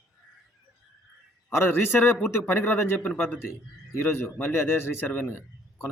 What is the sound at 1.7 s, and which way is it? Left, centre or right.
A man's voice, left.